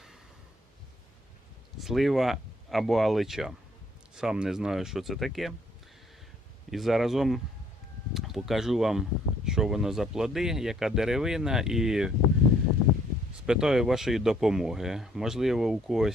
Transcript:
Слива або алича. Сам не знаю, що це таке. І заразом покажу вам, що воно за плоди, яка деревина, і спитаю вашої допомоги. Можливо, у когось.